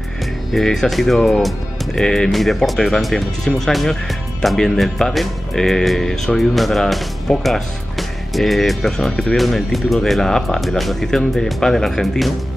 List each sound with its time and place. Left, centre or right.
0.5 s speech: centre
7.3 s speech: centre
8.3 s speech: centre
9.1 s speech: centre
9.4 s speech: centre
11.1 s speech: centre